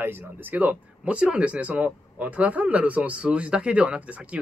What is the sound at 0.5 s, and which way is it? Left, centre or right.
Speech, right.